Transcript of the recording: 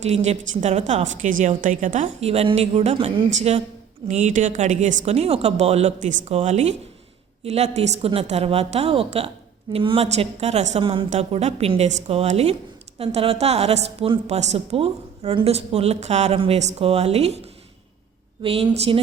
Clean చేయించిన తర్వాత half KG అవుతాయి కదా. ఇవన్నీ కూడా మంచిగా నీట్గా కడిగేసుకొని ఒక బౌల్లోకి తీసుకోవాలి. ఇలా తీసుకున్న తర్వాత ఒక నిమ్మ చెక్క రసం అంతా కూడా పిండేసుకోవాలి. దాని తర్వాత అర స్పూన్ పసుపు, 2 స్పూన్ల కారం వేసుకోవాలి. వేయించిన